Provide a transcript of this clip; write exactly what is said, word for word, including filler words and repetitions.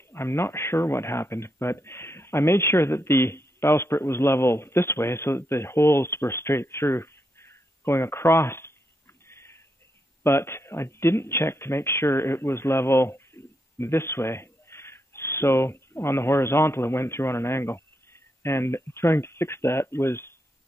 I'm not sure what happened, but I made sure that the bowsprit was level this way so that the holes were straight through going across, but I didn't check to make sure it was level this way. So on the horizontal, it went through on an angle, and trying to fix that was